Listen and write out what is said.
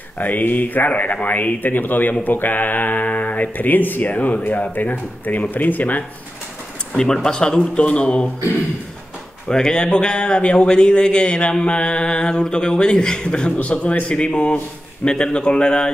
Ahí, claro, éramos ahí, teníamos todavía muy poca experiencia, ¿no? Ya apenas teníamos experiencia más. Dimos el paso adulto, no. Pues en aquella época había juveniles que eran más adultos que juveniles, pero nosotros decidimos meternos con la edad.